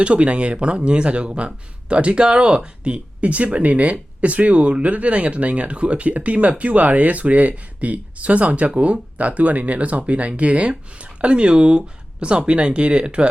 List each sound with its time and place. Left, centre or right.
0.0 s speech: right